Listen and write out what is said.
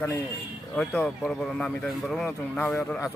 Kani hoito boro boro nami dami borok no chwng nawi oro.